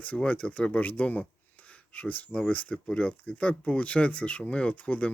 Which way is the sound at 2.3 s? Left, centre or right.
Centre.